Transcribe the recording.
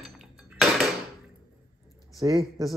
See, this